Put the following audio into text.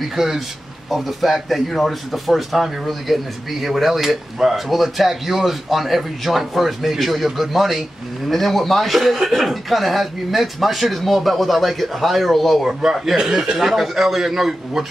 Because of the fact that, you know, this is the first time you're really getting to be here with Elliot. Right. So we'll attack yours on every joint first, make sure you're good money. And then with my shit, he kind of has me mixed. My shit is more about whether I like it higher or lower. Right, yeah. Because Elliot knows what